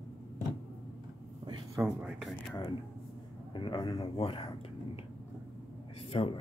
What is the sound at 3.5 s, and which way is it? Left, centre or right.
Speech, left.